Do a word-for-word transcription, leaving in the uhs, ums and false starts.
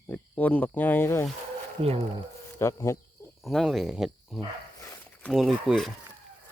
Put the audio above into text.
ได้ปนบักใหญ่เลย อิหยัง จักเห็ดนั่งเหล่เห็ด มูนอุยปุย